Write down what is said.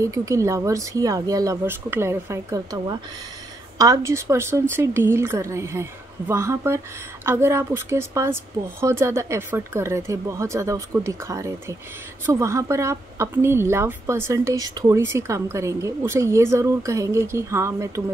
क्योंकि लवर्स ही आ गया, लवर्स को क्लैरिफाई करता हुआ। आप जिस पर्सन से डील कर रहे हैं वहाँ पर अगर आप उसके पास बहुत ज़्यादा एफर्ट कर रहे थे, बहुत ज़्यादा उसको दिखा रहे थे, सो वहाँ पर आप अपनी लव परसेंटेज थोड़ी सी कम करेंगे। उसे ये ज़रूर कहेंगे कि हाँ मैं तुम्हें।